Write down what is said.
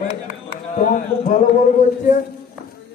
Tom খুব ভালো বল করছে।